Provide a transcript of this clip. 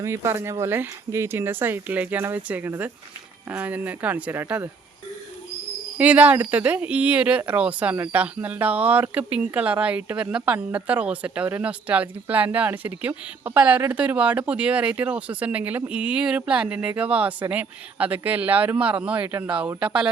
ഈ പറഞ്ഞ പോലെ ഗേറ്റിൻ്റെ സൈഡിലേക്കാണ് വെച്ചേക്കുന്നത്. ഞാൻ കാണിച്ചു തരാം കേട്ടോ അത്. ഇനി ഇതാ അടുത്തത് ഈ ഒരു റോസാണ് കേട്ടോ. നല്ല ഡാർക്ക് പിങ്ക് കളറായിട്ട് വരുന്ന പണ്ടത്തെ റോസ് കേട്ടോ. ഒരു നൊസ്റ്റാളജിക് പ്ലാന്റ് ആണ് ശരിക്കും. ഇപ്പോൾ പലരുടെ അടുത്ത് ഒരുപാട് പുതിയ വെറൈറ്റി റോസസ് ഉണ്ടെങ്കിലും ഈ ഒരു പ്ലാന്റിൻ്റെയൊക്കെ വാസനയും അതൊക്കെ എല്ലാവരും മറന്നു പോയിട്ടുണ്ടാവും കേട്ടോ.